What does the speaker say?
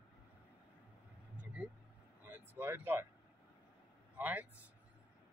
Drücken. 1, 2, 3. 1.